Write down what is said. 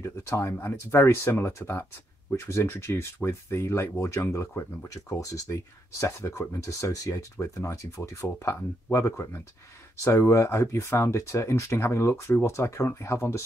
At the time, and it's very similar to that which was introduced with the late war jungle equipment, which of course is the set of equipment associated with the 1944 pattern web equipment. So I hope you found it interesting having a look through what I currently have on display.